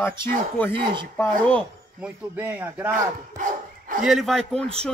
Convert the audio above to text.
Partiu, corrige, parou, muito bem, agrada. E ele vai condicionar.